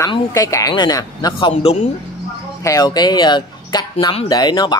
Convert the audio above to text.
Nắm cái cản này nè, nó không đúng theo cái cách nắm để nó bảo.